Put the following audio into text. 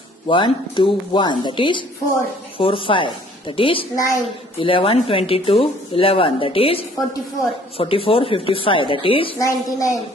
1 2 1, that is 4. 4 5, that is 9. 11 22 11, that is 44. 44 55, that is 99.